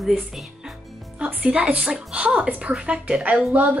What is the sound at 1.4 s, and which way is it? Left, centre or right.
Speech, right.